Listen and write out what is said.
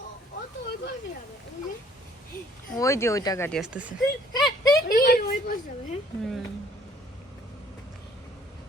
ও তো ওই পাশে যাবে, ওই যে। ওই যে ওইটা গাড়ি আসতেছে। ওই পাশে যাবে, হ্যাঁ। হুম।